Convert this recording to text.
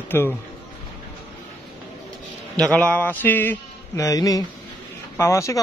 Tuh. Ya kalau Awassi, nah ini Awasi.